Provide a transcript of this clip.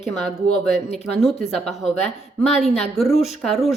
Jakie ma głowy, jakie ma nuty zapachowe. Malina, gruszka, róża.